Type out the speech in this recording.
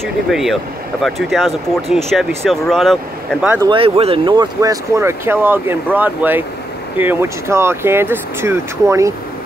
Shooting video of our 2014 Chevy Silverado. And by the way, we're the northwest corner of Kellogg and Broadway here in Wichita, Kansas, 220.